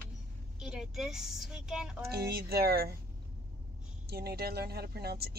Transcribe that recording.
Either this weekend or... Either. You need to learn how to pronounce